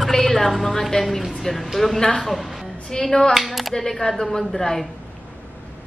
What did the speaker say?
Play lang, mga 10 minutes ganun. Tulog na ako. Sino ang mas delikado mag-drive?